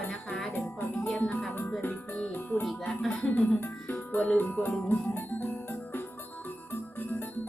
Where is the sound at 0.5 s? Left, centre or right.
Left.